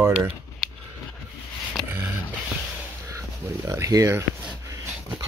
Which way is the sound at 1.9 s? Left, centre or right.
Right.